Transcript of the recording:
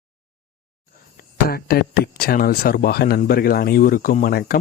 Tractor tech channel சார்பாக நண்பர்கள் அனைவருக்கும் வணக்கம்.